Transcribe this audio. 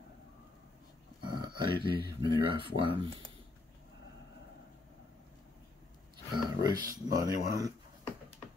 80, Mini Raf 1, Reese 91.